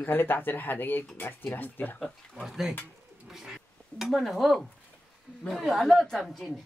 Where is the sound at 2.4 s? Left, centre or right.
Centre.